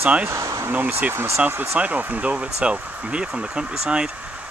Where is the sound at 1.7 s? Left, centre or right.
Right.